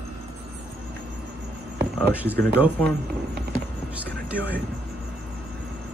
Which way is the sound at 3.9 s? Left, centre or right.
Centre.